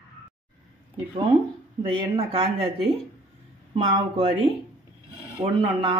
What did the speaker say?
இப்போ இந்த எண்ணெய் காஞ்சாச்சு. மாவு கோரி ஒன்று ஒன்றா.